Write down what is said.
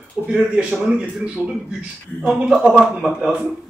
O bir arada yaşamanın getirmiş olduğu bir güç. Ama bunu da abartmamak lazım.